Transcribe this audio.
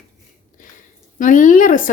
നല്ല റിസൾട്ട്.